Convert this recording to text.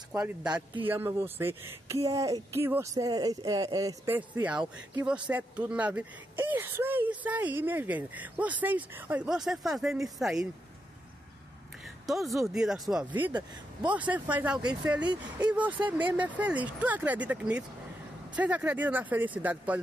Qualidades, que ama você, que você é especial, que você é tudo na vida. Isso é isso aí, minha gente. Você fazendo isso aí todos os dias da sua vida, você faz alguém feliz e você mesmo é feliz. Tu acredita nisso? Vocês acreditam na felicidade? Pode.